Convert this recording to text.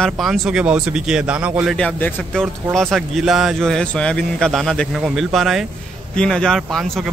500 के भाव से बिकी है। दाना क्वालिटी आप देख सकते हो और थोड़ा सा गीला जो है सोयाबीन का दाना देखने को मिल पा रहा है। 3500 के।